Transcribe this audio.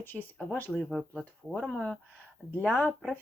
Важливою платформою для